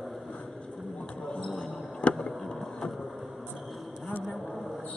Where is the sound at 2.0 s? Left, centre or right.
Left.